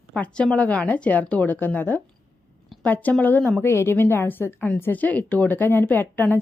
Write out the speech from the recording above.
പച്ചമുളകാണ് ചേർത്ത് കൊടുക്കുന്നത്. പച്ചമുളക് നമുക്ക് എരിവിന്റെ അനുസരിച്ച് ഇട്ട് കൊടുക്കാം. ഞാനിപ്പോൾ 8 എണ്ണം.